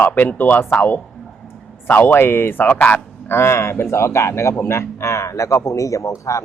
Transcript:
เป็นตัวเสาอากาศ เป็นเสาอากาศนะครับผมนะ แล้วก็พวกนี้อย่ามองข้าม